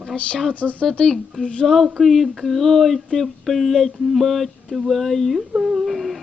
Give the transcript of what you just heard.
Прощаться с этой жалкой игрой, ты, блядь, мать твою.